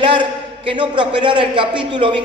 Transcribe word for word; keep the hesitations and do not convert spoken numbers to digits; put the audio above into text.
Que no prosperara el capítulo.